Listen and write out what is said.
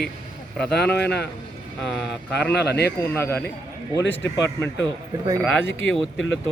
ప్రధానమైన కారణాలు అనేకం ఉన్నా కానీ పోలీస్ డిపార్ట్మెంటు రాజకీయ ఒత్తిళ్లతో.